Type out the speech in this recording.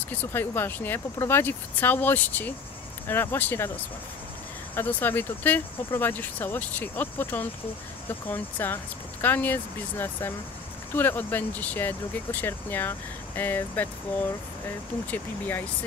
Słuchaj uważnie, poprowadzi w całości właśnie Radosław. Radosławie, to Ty poprowadzisz w całości od początku do końca spotkanie z biznesem, które odbędzie się 2 sierpnia w Bedford, w punkcie PBIC.